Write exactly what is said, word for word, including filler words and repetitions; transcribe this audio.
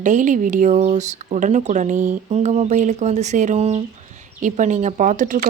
Daily videos உடனுக்குடனே உங்கள் மொபைலுக்கு வந்து சேரும். இப்போ நீங்கள் பார்த்துட்ருக்க.